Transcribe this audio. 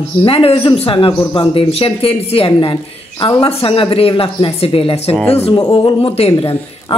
Mən özüm sana qurban demişəm pensiyamla. Allah sana bir evlat nəsib eləsin. Qızmı, oğulmu demirəm.